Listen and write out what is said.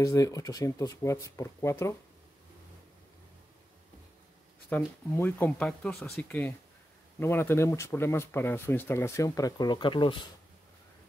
Es de 800 watts por 4. Están muy compactos, así que no van a tener muchos problemas para su instalación, para colocarlos.